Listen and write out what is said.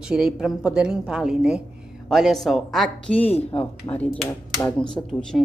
Tirei pra poder limpar ali, né? Olha só, aqui, ó, marido já bagunça tudo, gente.